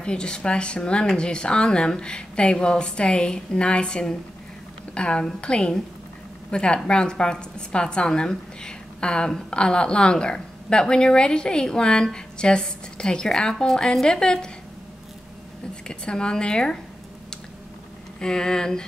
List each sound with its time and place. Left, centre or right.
0.0 s a woman's voice: centre
15.9 s a woman's voice: centre
18.2 s a woman's voice: centre